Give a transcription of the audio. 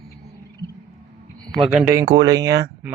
Maganda yung kulay niya.